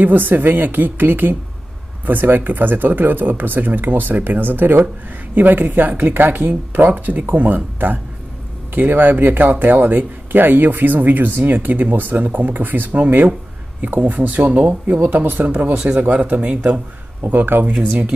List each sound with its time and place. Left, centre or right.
0.0 s speech: right
17.3 s speech: right
17.7 s speech: right